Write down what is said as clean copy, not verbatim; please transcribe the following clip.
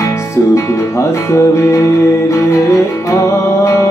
सुबह सवेरे।